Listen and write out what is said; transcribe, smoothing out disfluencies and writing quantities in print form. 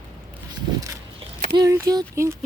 You're good.